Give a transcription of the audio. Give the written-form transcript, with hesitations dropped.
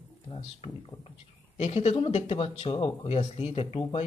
Plus two equal to zero. এক্ষেত্রে তোমরা দেখতে পাচ্ছ অবভিয়াসলি যে টু পাই।